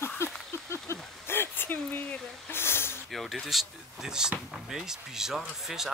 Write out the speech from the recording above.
Die mieren. Yo, dit is de meest bizarre vis.